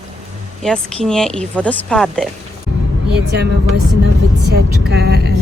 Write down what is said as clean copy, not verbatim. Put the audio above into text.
Jaskinie i wodospady. Jedziemy właśnie na wycieczkę.